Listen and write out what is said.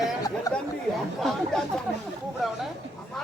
என் தம்பி. கூப்பிட அவனை.